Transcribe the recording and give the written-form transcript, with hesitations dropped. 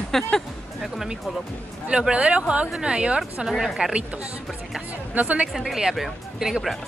Voy a comer mi hot dog. Los verdaderos hot dogs de Nueva York son los de los carritos, por si acaso. No son de excelente calidad, pero tienen que probarlos.